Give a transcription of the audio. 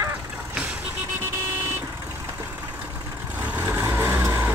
(no speech)